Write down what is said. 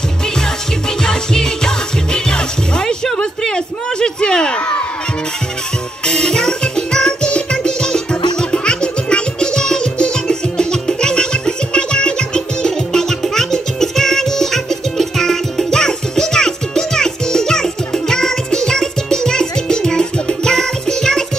Пенечки, пенечки, елочки, пенечки. А еще быстрее сможете? Елка, иголки, тонкие и толстые, а пеньки смолистые, липкие, душистые, стройная, пушистая, елка серебристая, а пеньки с сучками, а сучки с крючками. Елочки, пенечки, пенечки, елочки, елочки, елочки, пенечки, пенечки, елочки, елочки.